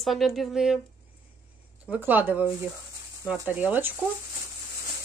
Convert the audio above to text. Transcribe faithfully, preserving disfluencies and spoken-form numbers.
С вами отбивные. Выкладываю их на тарелочку.